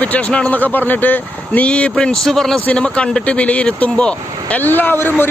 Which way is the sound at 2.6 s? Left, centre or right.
Left.